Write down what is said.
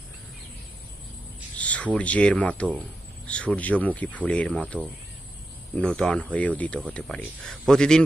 সূর্যের মতো, সূর্যমুখী ফুলের মতো নূতন হয়ে উদিত হতে পারে। প্রতিদিন।